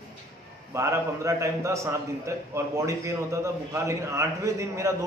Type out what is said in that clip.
12-15 time था 7 दिन तक, और बॉडी पेन होता था, बुखार। लेकिन 8वें दिन मेरा 2